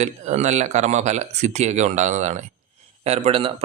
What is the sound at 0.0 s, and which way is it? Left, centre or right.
Speech, right.